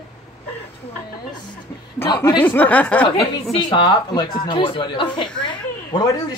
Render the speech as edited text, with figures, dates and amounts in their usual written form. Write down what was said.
Twist. No, okay, see. Stop, Alexis. Now what do I do? Okay. What do I do? Just